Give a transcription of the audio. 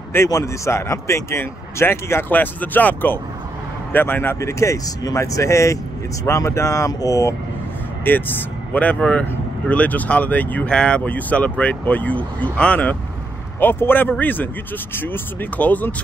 They want to decide. I'm thinking Jackie got classes at Jobco. That might not be the case. You might say, hey, it's Ramadan or it's whatever religious holiday you have or you celebrate or you honor, or for whatever reason, you just choose to be closed on